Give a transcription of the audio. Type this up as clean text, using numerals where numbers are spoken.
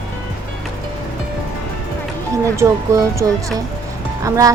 এখানে যজ্ঞ চলছে। আমরা।